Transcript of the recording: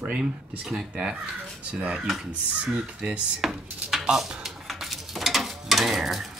Frame, disconnect that so that you can sneak this up there.